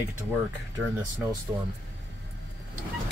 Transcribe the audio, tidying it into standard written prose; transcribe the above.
Make it to work during this snowstorm.